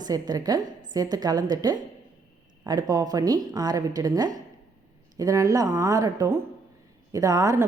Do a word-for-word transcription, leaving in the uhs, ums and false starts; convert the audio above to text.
சேர்த்துருக்கேன். சேர்த்து கலந்துட்டு அடுப்பை ஆஃப் பண்ணி ஆற விட்டுடுங்க. இது நல்லா ஆறட்டும். இது ஆறின.